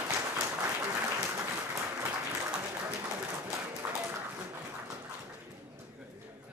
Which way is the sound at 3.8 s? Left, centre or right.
Centre.